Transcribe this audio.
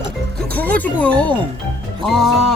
그 가가지고요. 아.